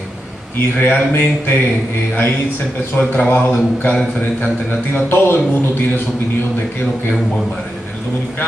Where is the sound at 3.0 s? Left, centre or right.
Left.